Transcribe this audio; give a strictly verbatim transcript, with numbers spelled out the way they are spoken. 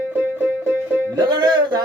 Lagane.